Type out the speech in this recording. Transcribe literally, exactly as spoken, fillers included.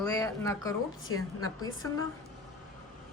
Але на коробці написано.